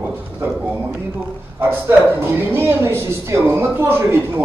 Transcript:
Вот к такому виду. А, кстати, нелинейные системы мы тоже ведь можем.